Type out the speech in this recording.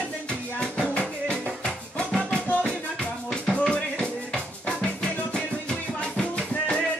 Sentía tu querer y poco a poco vi nuestro amor florecer. Nunca pensé lo que luego iba a suceder.